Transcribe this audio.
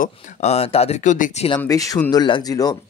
তাদেরকেও দেখছিলাম, বেশ সুন্দর লাগছিল।